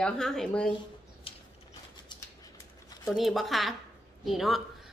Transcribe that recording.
ยวเฮาให้เบิ่ง ตัวนี้บ่คะ นี่เนาะ